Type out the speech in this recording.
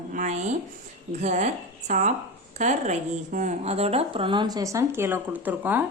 My கர் சாப் கர் ரஹி ஹூம். அதோட pronunciation கீழே கொடுத்துருக்கோம்.